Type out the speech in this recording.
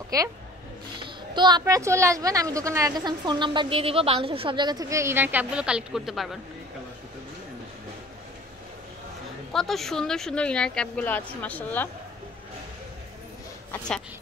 ওকে, তো আপনারা চলে আসবেন, আমি দোকানের address and phone number দিয়ে দিব। বাংলাদেশের সব জায়গা থেকে ইনার ক্যাপগুলো কালেক্ট করতে পারবেন। কত সুন্দর সুন্দর ইনার ক্যাপগুলো আছে মাশাআল্লাহ। আচ্ছা।